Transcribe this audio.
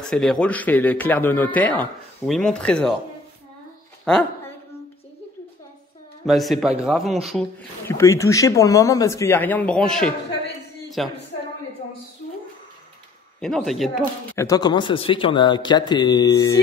C'est les rôles, je fais les clercs de notaire. Oui, mon trésor. Hein? Bah, c'est pas grave, mon chou. Tu peux y toucher pour le moment parce qu'il n'y a rien de branché. Tiens. Le salon, il est en dessous. Et non, t'inquiète pas. Attends, comment ça se fait qu'il y en a 4 et...